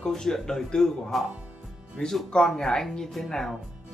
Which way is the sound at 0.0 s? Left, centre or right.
Centre.